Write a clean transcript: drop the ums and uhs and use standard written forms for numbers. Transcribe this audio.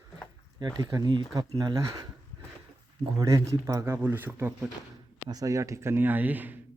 या ठिकाणी एक आपणाला घोड्यांची पागा बोलू शकतो आपण, असा या ठिकाणी आहे.